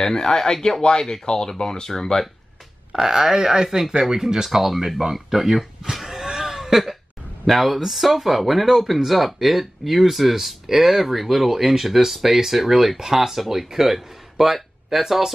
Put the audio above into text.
And I get why they call it a bonus room, but I think that we can just call it a mid bunk, don't you? Now, the sofa, when it opens up, it uses every little inch of this space it really possibly could. But that's also